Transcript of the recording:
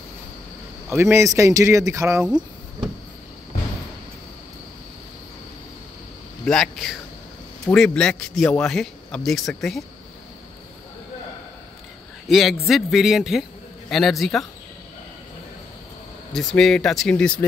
अभी मैं इसका इंटीरियर दिखा रहा हूँ। ब्लैक, पूरे ब्लैक दिया हुआ है, आप देख सकते हैं। ये एग्जिट वेरिएंट है एनर्जी का, जिसमें touch screen display.